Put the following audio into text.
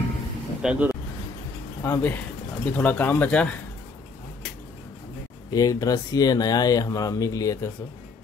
Thank you. हाँ अभी थोड़ा काम बचा। ये एक ड्रेस ये नया है हमारा अम्मी के लिए थे सो।